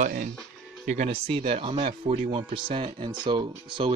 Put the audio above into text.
Button, you're going to see that I'm at 41%, and so